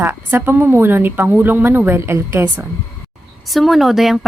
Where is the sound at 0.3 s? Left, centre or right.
Right.